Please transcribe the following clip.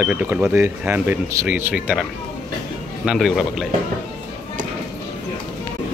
பெற்றுக்கொள்வது ஹேண்ட்பின் ஸ்ரீ ஸ்ரீதரன். நன்றி உறவுகளே.